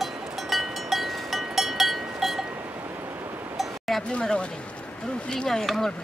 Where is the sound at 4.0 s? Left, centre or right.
Centre.